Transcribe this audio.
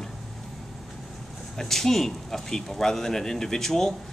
A team of people rather than an individual.